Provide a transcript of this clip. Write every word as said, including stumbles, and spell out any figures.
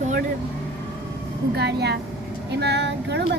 છોડ ઉગાડ્યા. એમાં ઘણું બધું.